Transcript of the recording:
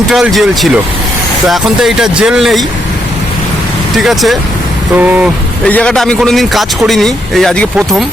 Central jail ছিল, তো এখন তো এটা জেল নেই, ঠিক আছে। তো এই জায়গাটা আমি কোনোদিন কাজ করিনি, এই আজকে প্রথম।